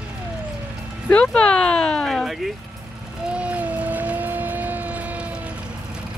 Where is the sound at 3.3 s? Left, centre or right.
Centre.